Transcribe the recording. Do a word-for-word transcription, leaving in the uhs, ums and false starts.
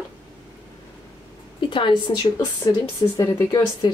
Bir tanesini şöyle ısırayım, sizlere de göstereyim.